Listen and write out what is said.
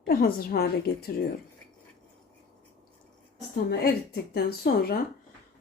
Ve hazır hale getiriyorum. Pastamı erittikten sonra